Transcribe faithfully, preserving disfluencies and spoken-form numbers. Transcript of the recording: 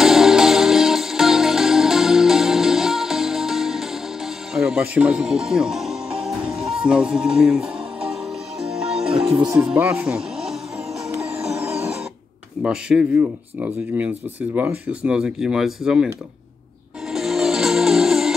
Aí eu baixei mais um pouquinho, ó. Sinalzinho de menos. Aqui vocês baixam, ó. Baixei, viu? Sinalzinho de menos vocês baixam e o sinalzinho aqui de mais vocês aumentam.